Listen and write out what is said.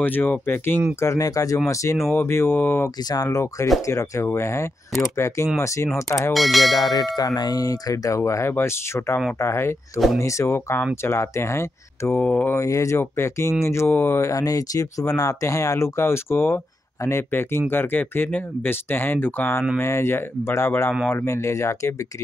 वो जो पैकिंग करने का जो मशीन वो भी वो किसान लोग खरीद के रखे हुए हैं। जो पैकिंग मशीन होता है वो ज़्यादा रेट का नहीं खरीदा हुआ है, बस छोटा मोटा है, तो उन्हीं से वो काम चलाते हैं। तो ये जो पैकिंग जो यानी चिप्स बनाते हैं आलू का, उसको यानी पैकिंग करके फिर बेचते हैं दुकान में या बड़ा बड़ा मॉल में ले जाके बिक्री।